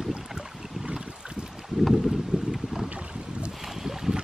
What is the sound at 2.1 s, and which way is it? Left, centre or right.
Boat, centre.